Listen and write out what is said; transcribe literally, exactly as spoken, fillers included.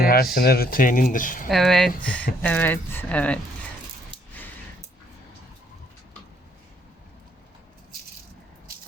Her sene ritüelindir. Evet, evet, evet.